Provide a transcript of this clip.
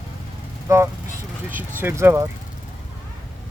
Daha bir sürü çeşit sebze var.